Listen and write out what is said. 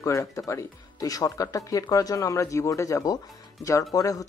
করে রাখতে পারি। তো এই শর্টকাটটা ক্রিয়েট করার জন্য আমরা জিবোর্ডে যাব, যাওয়ার পরে।